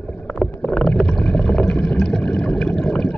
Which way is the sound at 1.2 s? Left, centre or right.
Centre.